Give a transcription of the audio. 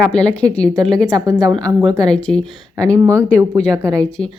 आपल्याला खेटली तर लगेच आपण जाऊन आंघोळ करायची आणि मग देवपूजा करायची.